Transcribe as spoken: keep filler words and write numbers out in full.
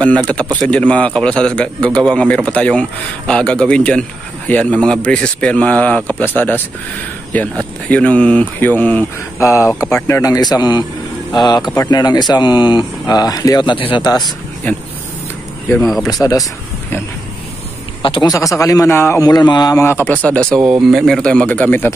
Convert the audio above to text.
Nagtatapos yun dyan mga kaplastadas, gagawa nga meron pa tayong uh, gagawin dyan. Yan, may mga braces pa yan mga kaplastadas. Yan, at yun yung, yung uh, kapartner ng isang uh, kapartner ng isang uh, layout natin sa taas. Yan. Yan mga kaplastadas. Yan. At kung sakasakali man na umulan mga mga kaplastadas, so may, meron tayong magagamit na.